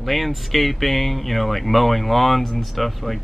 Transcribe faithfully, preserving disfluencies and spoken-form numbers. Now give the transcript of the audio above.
Landscaping, you know, like mowing lawns and stuff like